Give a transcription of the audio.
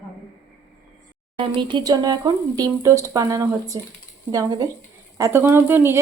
মিঠির জন্য এখন ডিম টোস্ট বানানো হচ্ছে। দে আমাকে দে। এতক্ষণ অবধি নিজে।